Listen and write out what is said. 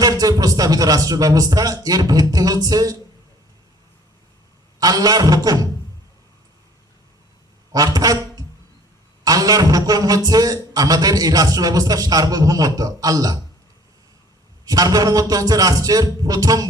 যে প্রস্তাবিত রাষ্ট্র ব্যবস্থা, এর ভিত্তি হচ্ছে আল্লাহর হুকুম। অর্থাৎ আল্লাহর হুকুম হচ্ছে আমাদের এই রাষ্ট্র ব্যবস্থার সার্বভৌমত্ব। আল্লাহ সার্বভৌমত্ব হচ্ছে রাষ্ট্রের প্রথম।